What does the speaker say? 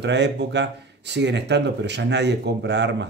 Otra época, siguen estando, pero ya nadie compra armas.